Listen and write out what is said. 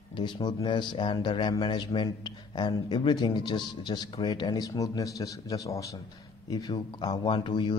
The smoothness and the RAM management and everything is just great, and smoothness just awesome. If you want to use.